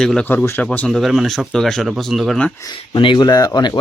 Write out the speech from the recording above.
এগুলো খরগোশরা পছন্দ করে, মানে শক্ত ঘাস ওরা পছন্দ করে না, মানে এগুলা অনেক।